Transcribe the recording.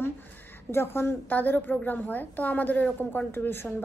যখন তাদেরও প্রোগ্রাম হয় তো আমাদেরও এরকম কন্ট্রিবিউশন।